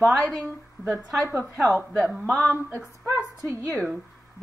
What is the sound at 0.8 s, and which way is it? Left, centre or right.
Speech, left.